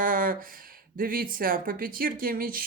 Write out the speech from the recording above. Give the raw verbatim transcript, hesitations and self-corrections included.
Дивіться, по п'ятірки мечів.